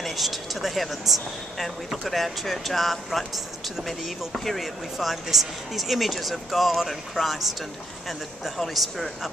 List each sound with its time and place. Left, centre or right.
0.0 s speech: centre
4.9 s speech: centre